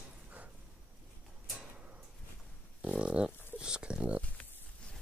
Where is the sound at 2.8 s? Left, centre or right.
Centre.